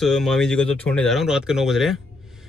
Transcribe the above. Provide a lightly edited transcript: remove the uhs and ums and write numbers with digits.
तो मामी जी को जब छोड़ने जा रहा हूँ, रात के 9 बज रहे हैं।